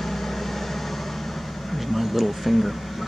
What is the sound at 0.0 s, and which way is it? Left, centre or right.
Vehicle, centre.